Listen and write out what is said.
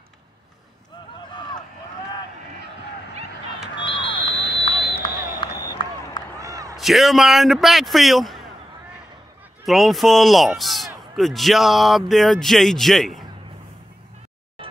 Jeremiah in the backfield. Thrown for a loss. Good job there, JJ.